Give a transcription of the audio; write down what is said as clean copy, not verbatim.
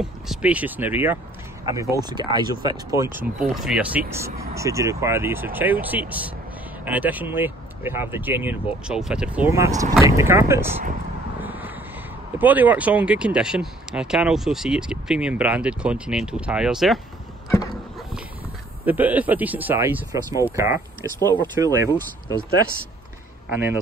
Spacious in the rear, and we've also got ISOFIX points on both rear seats should you require the use of child seats. And additionally, we have the genuine Vauxhall fitted floor mats to protect the carpets. The bodywork's all in good condition. I can also see it's got premium branded Continental tyres there. The boot is of a decent size for a small car. It's split over two levels. There's this, and then there's